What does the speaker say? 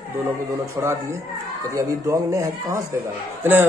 दोनों को दोनों छोड़ा दिए। कहती अभी डोंग नहीं है तो कहाँ से देगा। इतने।